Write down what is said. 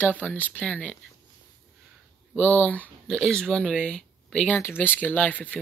Stuff on this planet. Well, there is one way, but you're gonna have to risk your life if you